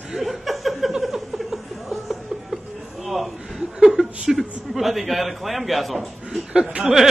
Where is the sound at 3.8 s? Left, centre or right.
Centre.